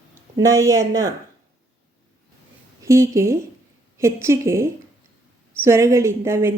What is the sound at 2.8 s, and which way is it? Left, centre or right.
A woman's voice, centre.